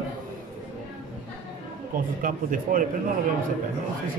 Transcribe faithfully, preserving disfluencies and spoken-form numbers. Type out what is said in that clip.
Con sus campos de Fore, pero no lo vemos acá, ¿no? Eso es.